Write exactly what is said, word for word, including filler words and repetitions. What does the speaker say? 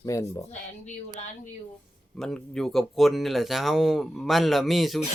แม่นบ่ แสนวิวล้านวิว มันอยู่กับคนนี่แหละถ้าเฮามันละมีสุ